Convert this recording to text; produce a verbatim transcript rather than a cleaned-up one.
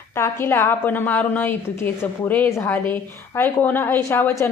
टाकीला आपण मारून इतुकेच पुरे झाले. ऐकोन ऐशा वचन.